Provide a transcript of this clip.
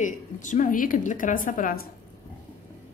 تجمع وهي كدلك راسها براسها.